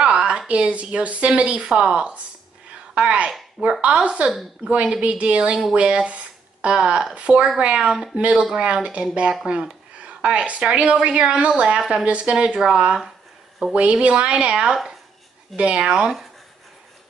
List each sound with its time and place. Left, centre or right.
0.0 s a sound: right
0.5 s speech: right
12.5 s speech: centre
13.7 s speech: right